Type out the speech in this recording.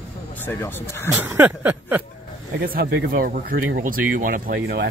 Save y'all some time. I guess how big of a recruiting role do you want to play, you know,